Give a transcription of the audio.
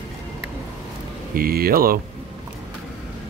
Yellow.